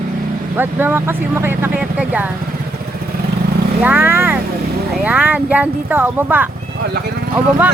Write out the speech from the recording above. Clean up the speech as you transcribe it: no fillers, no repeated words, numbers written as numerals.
Ba't naman kasi umakyat-akyat ka dyan? Ayan. Ayan, dyan dito. O baba. Oh, laki ng O baba.